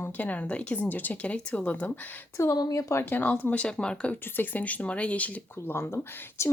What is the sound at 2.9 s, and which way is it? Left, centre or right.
A woman's voice, left.